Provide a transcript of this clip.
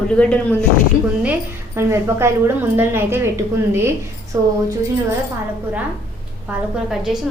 ఉల్లిగడ్డలు ముందు పెట్టుకుంది, మళ్ళీ మిరపకాయలు కూడా ముందరనైతే పెట్టుకుంది. సో చూసిండు కదా, పాలకూర కట్ చేసి.